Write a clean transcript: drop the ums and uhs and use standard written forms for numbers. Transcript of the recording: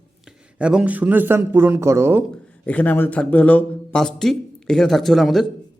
এবং শূন্যস্থান পূরণ করো, এখানে আমাদের থাকবে হলো 5টি, এখানে থাকছে হলো আমাদের।